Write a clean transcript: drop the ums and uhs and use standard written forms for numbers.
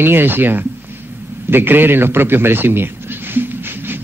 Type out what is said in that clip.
Conveniencia de creer en los propios merecimientos.